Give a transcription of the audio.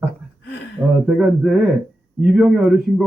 제가 이제 이병희 어르신과